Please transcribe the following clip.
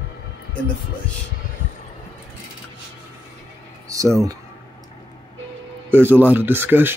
In the flesh. So there's a lot of discussion.